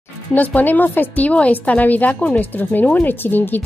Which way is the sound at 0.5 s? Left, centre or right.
Left.